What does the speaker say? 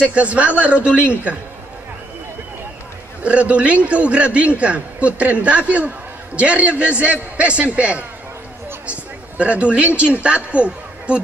Се казвала Радолинка. Радолинка у градинка, под трендафил, Геря везе, песен пее. Радолинчин татко по